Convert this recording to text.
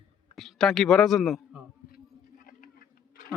টাঙ্কি ভরার জন্য। হ্যাঁ।